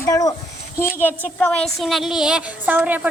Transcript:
ಹೀಗೆ ಚಿಕ್ಕ ವಯಸ್ಸಿನಲ್ಲಿಯೇ ಶೌರ್ಯ.